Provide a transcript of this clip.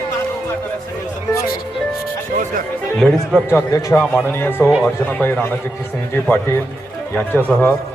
Ladies क्लबच्या अध्यक्षा माननीय सौ अर्चनाताई राणाजी सिंहजी पाटील यांच्यासह.